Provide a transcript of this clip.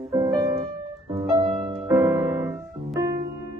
(no speech)